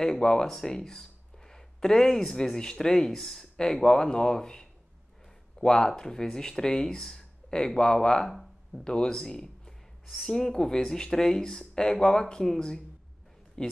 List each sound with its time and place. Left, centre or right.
0.0 s speech: centre
3.5 s speech: centre
10.0 s speech: centre
10.3 s speech: centre